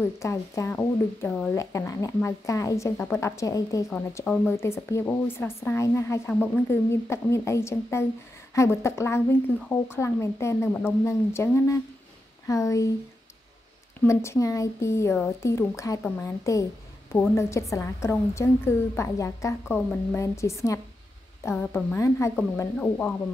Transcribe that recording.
កាយវិការអូដូចលក្ខណៈអ្នកម៉ៅការអីចឹងក៏ពិតអត់ចេះអីទេគ្រាន់តែឆ្អុលមើលទេសភាពអូយស្រស់ស្រាយណាស់ហើយខាងមុខហ្នឹងគឺមានទឹកមានអីចឹងទៅហើយបើទឹកឡើងវិញគឺហូរខ្លាំងមែនតើនៅម្ដុំហ្នឹងអញ្ចឹងណាហើយមិនឆ្ងាយពីទីរួមខេត្តប្រហែលទេព្រោះនៅជិតសាលាក្រុងអញ្ចឹងគឺបរិយាកាសក៏មិនមែនជាស្ងាត់ប្រហែលហើយក៏មិនមែនអ៊ូអរ។